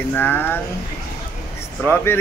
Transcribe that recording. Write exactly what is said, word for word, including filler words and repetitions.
Ng strawberry.